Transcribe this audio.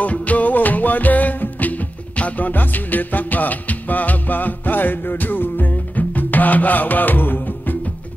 Lówó ń wọlé, Àtàndá Sùlẹ̀ Tápà, bàbá Táìlólú mi. Bàbá wa o.